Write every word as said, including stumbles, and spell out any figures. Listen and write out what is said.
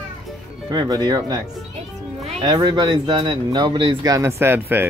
Come here, buddy. You're up next. It's my. Everybody's done it. Nobody's gotten a sad face.